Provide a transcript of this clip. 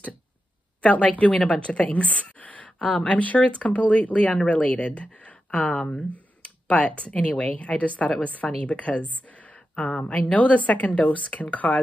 Felt like doing a bunch of things. I'm sure it's completely unrelated. But anyway, I just thought it was funny because I know the second dose can cause